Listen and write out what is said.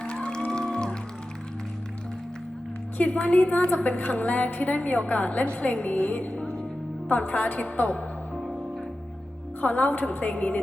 คิดว่านี่น่าจะเป็นครั้งแรกที่ได้มีโอกาสเล่นเพลงนี้ ตอนพระอาทิตย์ตก ขอเล่าถึงเพลงนี้นิด